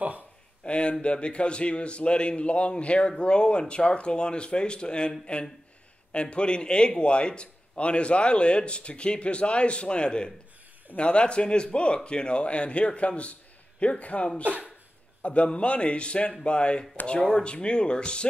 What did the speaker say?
And because he was letting long hair grow and charcoal on his face and putting egg white on his eyelids to keep his eyes slanted. Now that's in his book, you know. And here comes the money sent by George Mueller,